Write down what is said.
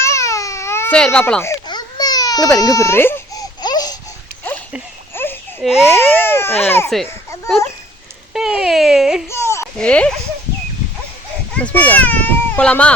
சரி வா போலாம். இங்க பாரு, இங்க பாரு. ஏ ஆ சரி. ஏ ஏ சஸ்மிதா போலாமா?